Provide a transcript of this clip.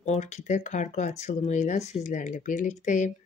Orkide kargo açılımıyla sizlerle birlikteyim.